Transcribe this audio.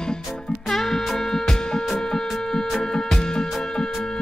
(no speech)